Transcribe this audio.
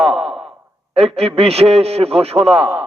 একটি বিশেষ ঘোষণা।